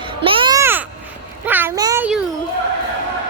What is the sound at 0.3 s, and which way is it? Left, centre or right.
Babbling, centre.